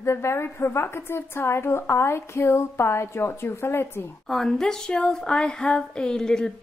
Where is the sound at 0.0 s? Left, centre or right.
Left.